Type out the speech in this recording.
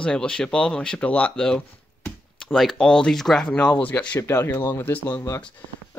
Wasn't able to ship all of them. I shipped a lot, though. Like, all these graphic novels got shipped out here along with this long box.